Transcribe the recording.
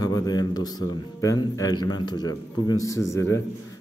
Merhaba değerli dostlarım, ben Ercüment Hoca. Bugün sizlere